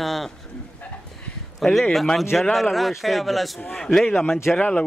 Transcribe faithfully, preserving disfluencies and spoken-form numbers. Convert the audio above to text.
E lei mangerà la guastedda? Lei la mangerà la